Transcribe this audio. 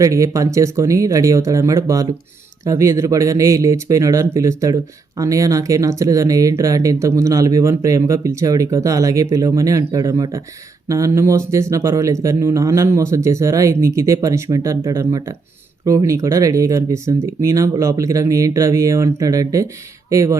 Ready అయ్యి పని చేసుకొని రెడీ అవుతాడనమాట బాలు. రవి ఎదురుపడగానే లేచిపోయినాడు అని పిలుస్తాడు. అన్నయ్య నాకేం నచ్చలేదన్న. ఏంట్రా అంటే ఇంతకుముందు నాలుగు ప్రేమగా పిలిచేవాడి కదా అలాగే పిలవమని అంటాడనమాట. నన్ను మోసం చేసినా పర్వాలేదు కానీ నువ్వు నాన్నను మోసం చేశారా, ఇది నీకు ఇదే పనిష్మెంట్ అంటాడనమాట. రోహిణి కూడా రెడీ అయ్యి కనిపిస్తుంది. మీనా లోపలికి రాగానే ఏంటి రవి ఏమంటున్నాడంటే ఏ.